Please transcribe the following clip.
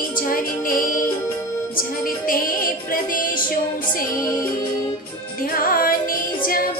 झरने झरते प्रदेशों से ध्यान जब।